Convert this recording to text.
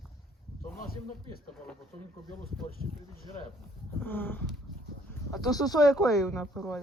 То в нас їм написта була, бо то він кобилу з Польщі привіз жеребну. А то сусо якої вона породи?